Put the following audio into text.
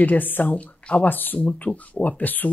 Direção ao assunto ou à pessoa.